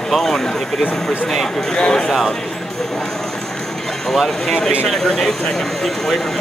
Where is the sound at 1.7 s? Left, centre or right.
Centre.